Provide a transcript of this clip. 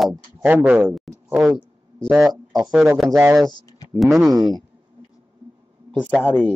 Holmberg, Jose Alfredo Gonzalez, Mini Piscotty.